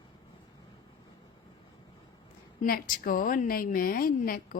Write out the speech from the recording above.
Next ကိုနှိပ်မယ်။ Next ကိ